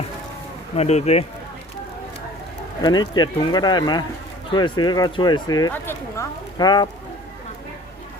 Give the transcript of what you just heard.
มาดูสิ อันนี้7ถุงก็ได้มา ช่วยซื้อก็ช่วยซื้อ เอา7ถุงเนาะ ครับ